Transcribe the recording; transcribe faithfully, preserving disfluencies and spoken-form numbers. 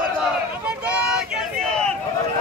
ఖబర్దార్ కేసీఆర్.